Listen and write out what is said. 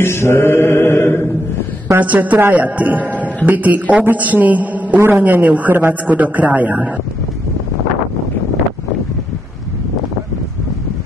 Ma će trajati, biti obični, uronjeni u Hrvatsku do kraja.